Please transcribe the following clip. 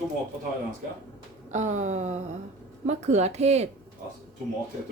Tomat på thailändska? มะเขือเทศ Alltså, tomat heter.